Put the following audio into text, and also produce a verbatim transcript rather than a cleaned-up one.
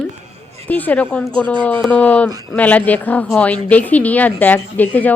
সেরকম কোনো কোনো মেলা দেখা হয়, দেখিনি, আর দেখ দেখতে যাওয়া।